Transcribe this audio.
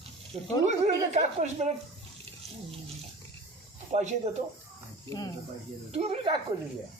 তুই ফিরে কাক করিস মানে পয়সা দে তো। তুই ফিরে কাক করলি রে?